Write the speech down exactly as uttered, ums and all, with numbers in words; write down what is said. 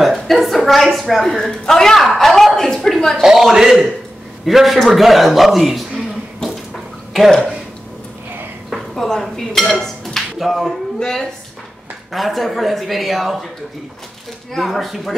That's the rice wrapper. Oh yeah, I love these pretty much. Oh, it is. These are super good. I love these. Mm-hmm. Okay. Hold on, I'm feeding those. So this. That's it for this video. Yeah. These were super